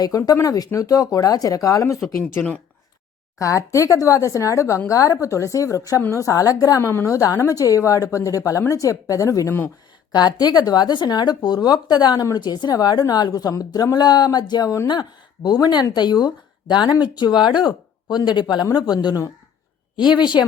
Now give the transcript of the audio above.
వైకుంఠమున విష్ణువుతో కూడా చిరకాలము సుఖించును. కార్తీక ద్వాదశి నాడు బంగారపు తులసి వృక్షమును సాలగ్రామమును దానము చేయువాడు పొందుడి ఫలమును చెప్పెదను వినుము. కార్తీక ద్వాదశి నాడు పూర్వోక్త దానమును చేసినవాడు 4 సముద్రముల మధ్య ఉన్న భూమిని అంతయు దానమిచ్చువాడు పొందుడి ఫలమును పొందును. ఈ విషయం.